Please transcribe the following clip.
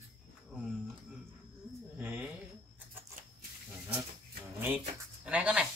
Kene kene.